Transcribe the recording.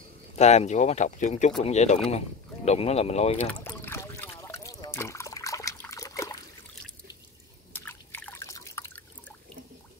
Tay mình chỉ có thọc chút chút cũng dễ đụng không? Đụng nó là mình lôi ra.